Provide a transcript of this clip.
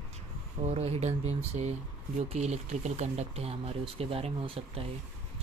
और hidden beams है जो कि इलेक्ट्रिकल कंडक्ट है हमारे, उसके बारे में हो सकता है।